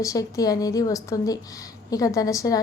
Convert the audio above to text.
శక్తి అనేది వస్తుంది. ఇక ధనుసు.